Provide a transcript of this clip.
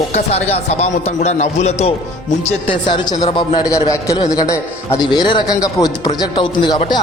ఒక్కసారిగా సభ మొత్తం కూడా నవ్వులతో ముంచెత్తేశారు చంద్రబాబు నాయుడు గారి వ్యాఖ్యలు. ఎందుకంటే అది వేరే రకంగా ప్రొజెక్ట్ అవుతుంది కాబట్టి.